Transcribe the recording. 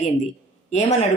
అడిగింది. ఏమని?